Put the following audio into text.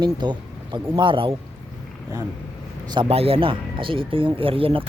To, pag umaraw, yan, sa bayan na. Kasi ito yung area na.